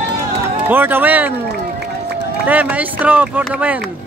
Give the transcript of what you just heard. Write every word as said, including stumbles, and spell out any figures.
For the win! Team Maestro for the win!